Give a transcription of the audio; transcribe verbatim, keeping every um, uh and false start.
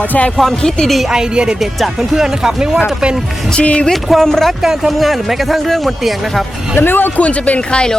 แชร์ความคิดดีๆ ไอเดียเด็ดๆ จากเพื่อนๆ นะครับ ไม่ว่าจะเป็นชีวิตความรักการทำงานหรือแม้กระทั่งเรื่องบนเตียงนะครับ และไม่ว่าคุณจะเป็นใครหรือ